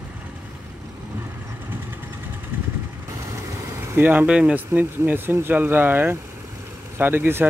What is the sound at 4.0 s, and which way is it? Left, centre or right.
Speech, right.